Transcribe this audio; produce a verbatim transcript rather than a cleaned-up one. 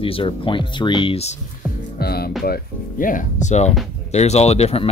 These are point threes. Um, but yeah, so there's all the different